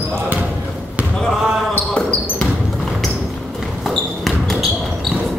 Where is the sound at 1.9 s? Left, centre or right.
Left.